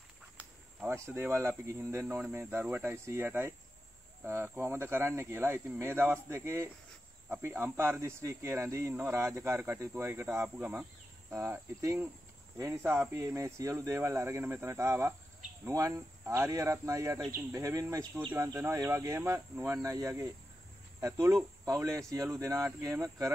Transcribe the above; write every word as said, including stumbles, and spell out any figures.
අවශ්‍ය දේවල් අපි ගිහින් දෙන්න ඕනේ මේ දරුවටයි සීයටයි කොහොමද කරන්න කියලා. ඉතින් මේ දවස් දෙකේ අපි අම්පාර දිස්ත්‍රික්කයේ රැඳී ඉන්නවා රාජකාරී කටයුතු වලකට ආපු ගමන්. ඉතින් ඒ නිසා අපි මේ සියලු දේවල් අරගෙන මෙතනට ආවා. නුවන් ආරියරත්න අයියාට ඉතින් බෙහෙවින්ම ස්තුතිවන්ත වෙනවා. ඒ වගේම නුවන් අයියාගේ ඇතුළු පවුලේ සියලු දෙනාටගේම කර.